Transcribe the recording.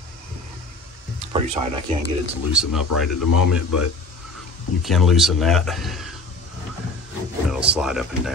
It's pretty tight. I can't get it to loosen up right at the moment, but you can loosen that and it'll slide up and down.